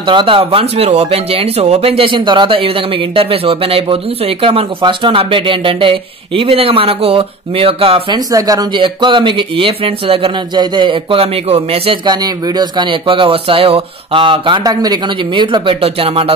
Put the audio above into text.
తర్వాత వన్స్ మీరు ఓపెన్ చేయండి. సో ఓపెన్ చేసిన తర్వాత ఈ విధంగా మీకు ఇంటర్ఫేస్ ఓపెన్ అయిపోతుంది. సో ఇక్కడ మనకు first one update ఏంటంటే ఈ విధంగా మనకు మీ యొక్క ఫ్రెండ్స్ దగ్గర నుంచి ఎక్కువగా మీకు ఏ ఫ్రెండ్స్ దగ్గర నుంచి అయితే ఎక్కువగా మీకు మెసేజ్ కానీ వీడియోస్ కానీ ఎక్కువగా వస్తాయో ఆ కాంటాక్ట్ మీరు ఇక్కడ నుంచి మ్యూట్ లో పెట్టొచ్చు అనమాట.